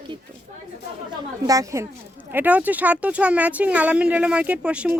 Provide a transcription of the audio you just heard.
দেখেন, এটা হচ্ছে সার্থ ছোঁয়া ম্যাচিং, আলামিন রেলওয়ে মার্কেট, পশ্চিম।